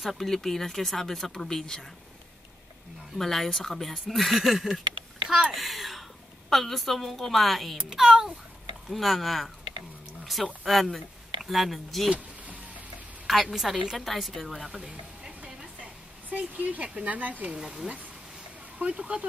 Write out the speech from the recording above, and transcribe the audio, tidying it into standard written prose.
Sa Pilipinas kaysa sa amin sa probinsya. Malayo sa kabihas. Car. Pag gusto mong kumain, Oh! nga nga. Kasi wala ng jeep. Kahit may sarili kang tricycle, wala pa din. 1970円になります。ポイントカード。